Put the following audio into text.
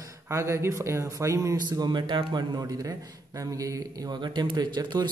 ಹಾಗಾಗಿ 5 ಮಿನಿಟ್ಸ್ಗೊಮ್ಮೆ ಟ್ಯಾಪ್ ಮಾಡಿ ನೋಡಿದರೆ ನಮಗೆ ಇವಾಗ ಟೆಂಪ್ರೇಚರ್ ತೋರಿಸುತ್ತೆ.